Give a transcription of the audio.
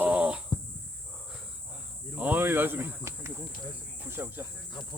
아이, nice 비. Good shot, good shot.